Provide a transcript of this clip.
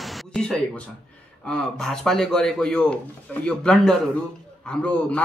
बुझिसकेको छ। भाजपाले गरेको यो ब्लन्डरहरू हाम्रो।